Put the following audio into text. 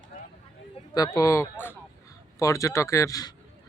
ব্যাপক পর্যটকের।